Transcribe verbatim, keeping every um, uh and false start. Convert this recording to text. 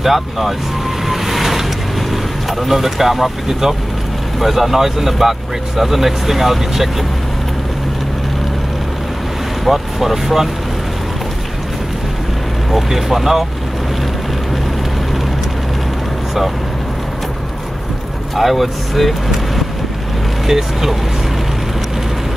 That noise, I don't know if the camera pick it up, but there's a noise in the back brakes. That's the next thing I'll be checking. But for the front, okay for now. So I would say case closed.